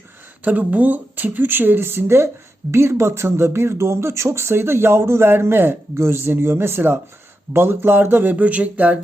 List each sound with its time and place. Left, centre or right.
0.4 s speech: right